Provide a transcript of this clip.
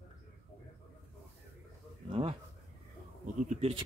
Вот тут у перчика.